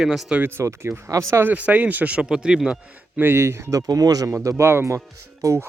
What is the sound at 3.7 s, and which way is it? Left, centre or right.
Speech, right.